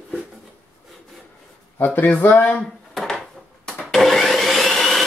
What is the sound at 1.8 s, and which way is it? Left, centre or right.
Speech, left.